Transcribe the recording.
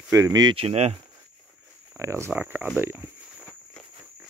Permite, né? Aí as vacadas aí, ó.